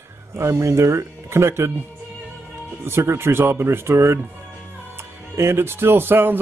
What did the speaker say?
I mean, they're connected. The circuitry's all been restored. And it still sounds